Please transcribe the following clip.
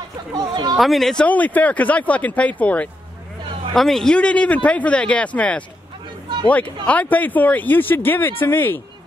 I mean, it's only fair because I fucking paid for it. I mean, you didn't even pay for that gas mask. Like, I paid for it. You should give it to me.